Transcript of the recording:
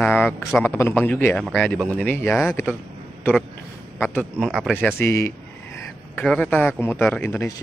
Keselamatan penumpang juga ya, makanya dibangun ini ya. Kita turut patut mengapresiasi kereta Commuter Indonesia.